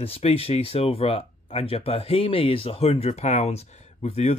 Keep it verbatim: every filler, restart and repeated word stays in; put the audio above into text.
The species silver and your Bohemi is a hundred pounds, with the other.